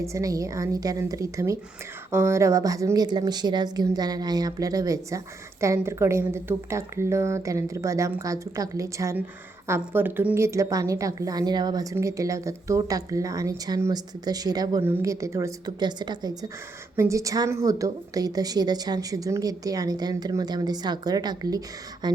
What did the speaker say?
नाही आहे. आणि त्यानंतर इथं मी रवा भाजून घेतला. मी शिराच घेऊन जाणार आहे आपल्या रव्याचा. त्यानंतर कढईमध्ये तूप टाकलं, त्यानंतर बदाम काजू टाकले, छान परतून घेतलं, पाणी टाकलं आणि रवा भाजून घेतलेला होता तो टाकला आणि छान मस्त तर शिरा बनवून घेते. थोडंसं तूप जास्त टाकायचं म्हणजे छान होतो. तर इथं शिरा छान शिजून घेते आणि त्यानंतर मग त्यामध्ये साखर टाकली. आणि.